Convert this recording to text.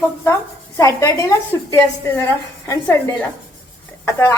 फक्त सॅटर्डेला सुट्टी असते जरा आणि संडेला. आता.